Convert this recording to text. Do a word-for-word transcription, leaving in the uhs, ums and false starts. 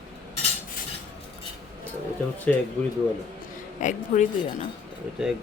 এটা হচ্ছে এক ভরি দু আনা। এক ভরি দুই আনা। এটা এক।